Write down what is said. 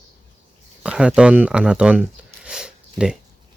하던 안 하던, 네.